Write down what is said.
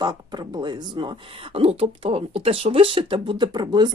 так приблизно. Ну, тобто, те, що вишите, буде приблизно.